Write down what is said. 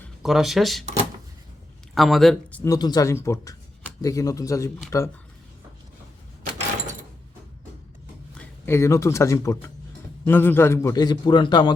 করা শেষ। আমাদের নতুন চার্জিং পোর্ট দেখি, নতুন চার্জিং পোর্টটা, এই যে নতুন চার্জিং পোর্ট, নতুন চার্জিং পোর্ট, এই যে পুরানটা আমাদের।